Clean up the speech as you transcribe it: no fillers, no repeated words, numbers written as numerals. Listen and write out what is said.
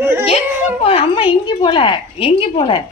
எங்க அம்மா எங்க போல, எங்க போல.